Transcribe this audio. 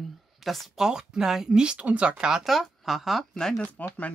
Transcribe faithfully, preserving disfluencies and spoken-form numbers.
Das braucht nein, nicht unser Kater. Haha, nein, das braucht mein